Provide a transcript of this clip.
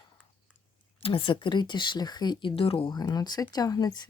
Закриті шляхи і дороги. Ну, це тягнеться.